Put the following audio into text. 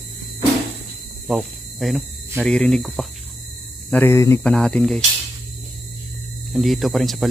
Wow, ayun o, naririnig ko pa. Naririnig pa natin guys. Nandito pa rin sa paligid.